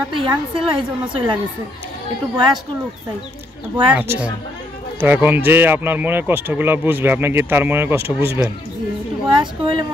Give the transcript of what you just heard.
তো ইয়াং ছিল, এই জন্য চলে গেছে। একটু বয়স্ক লোক চাই, বয়স আচ্ছা, তো এখন যে আপনার মনের কষ্টগুলো বুঝবে, আপনি কি তার মনের কষ্ট বুঝবেন? জি, একটু বয়স্ক হইলে।